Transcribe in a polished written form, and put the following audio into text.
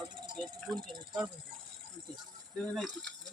ते नाही.